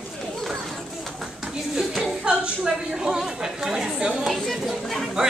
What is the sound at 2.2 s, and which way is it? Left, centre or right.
A woman's voice, centre.